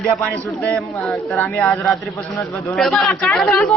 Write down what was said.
उद्या पाणी सुटतंय, तर आम्ही आज रात्रीपासूनच 2 वाजेपर्यंत.